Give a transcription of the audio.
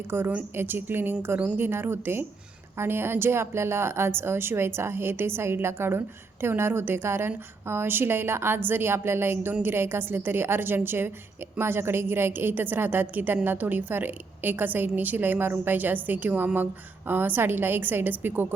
करून याची क्लिनिंग करून घेणार होते आणि जे आपल्याला आज शिवायचं आहे ते साईडला काढून ठेवणार होते. कारण शिलाईला आज जरी आपल्याला एक दोन गिराईक असले तरी अर्जंटचे माझ्याकडे गिराईक येतच राहतात की त्यांना थोडीफार एका साईडनी शिलाई मारून पाहिजे असते किंवा मग साडीला एक साईडच पिको.